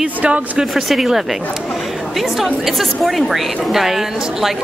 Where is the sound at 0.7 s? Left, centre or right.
Centre.